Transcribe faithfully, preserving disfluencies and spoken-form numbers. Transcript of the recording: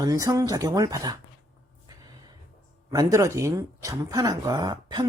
연성작용을 받아 만들어진 점판암과 편.